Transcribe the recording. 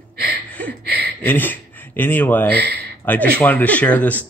Anyway, I just wanted to share this.